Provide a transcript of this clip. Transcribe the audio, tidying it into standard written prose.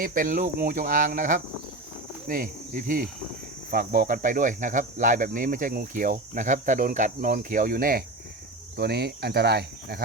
นี่เป็นลูกงูจงอางนะครับ นี่พี่ๆ ฝากบอกกันไปด้วยนะครับ ลายแบบนี้ไม่ใช่งูเขียวนะครับ ถ้าโดนกัดนอนเขียวอยู่แน่ ตัวนี้อันตรายนะครับ